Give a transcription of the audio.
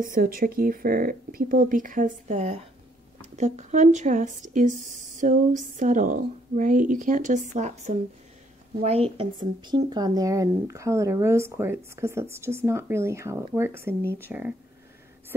So tricky for people because the contrast is so subtle, right? You can't just slap some white and some pink on there and call it a rose quartz, because that's just not really how it works in nature. So